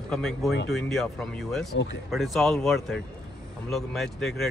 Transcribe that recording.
Coming going to India from US. Okay. But it's all worth it. हम लोग match देख रहे हैं।